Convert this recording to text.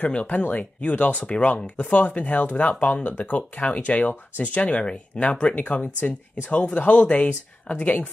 Criminal penalty, you would also be wrong. The four have been held without bond at the Cook County Jail since January. Now Brittany Covington is home for the holidays after getting